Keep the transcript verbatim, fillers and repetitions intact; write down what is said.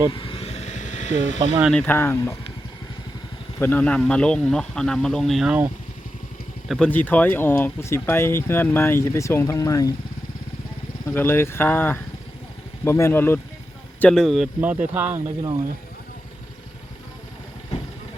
รถ เจอเข้ามาในทางดอก เพิ่นเอาน้ำมาลงเนาะเอาน้ำมาลงให้เฮา แต่เพิ่นสิถอยออกสิไปเฮือนใหม่สิไปส่งทางใหม่ มันก็เลยคา บ่แม่นว่ารถ จะเลิดมาแต่ทางนะพี่น้องเอ้ย